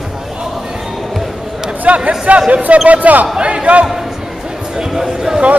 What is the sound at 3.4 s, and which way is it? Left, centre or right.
Speech, right.